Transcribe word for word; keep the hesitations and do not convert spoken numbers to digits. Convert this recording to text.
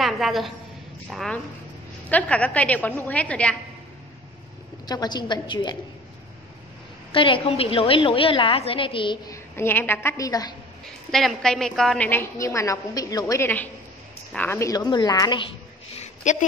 Làm ra rồi. Đó. Tất cả các cây đều có nụ hết rồi đấy ạ. Trong quá trình vận chuyển. Cây này không bị lỗi, lỗi ở lá dưới này thì nhà em đã cắt đi rồi. Đây là một cây mê con này này, nhưng mà nó cũng bị lỗi đây này. Đó, bị lỗi một lá này. Tiếp theo.